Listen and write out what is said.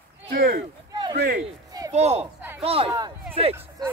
2, 3, 4, 5, 6.